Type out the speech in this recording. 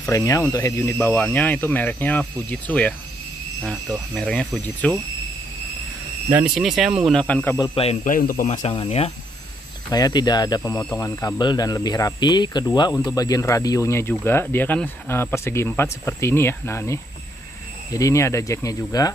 Frame-nya untuk head unit bawaannya itu mereknya Fujitsu ya. Nah, tuh mereknya Fujitsu. Dan di sini saya menggunakan kabel plug and play untuk pemasangannya supaya tidak ada pemotongan kabel dan lebih rapi. Kedua, untuk bagian radionya juga dia kan persegi 4 seperti ini ya. Nah, ini. Jadi ini ada jacknya juga.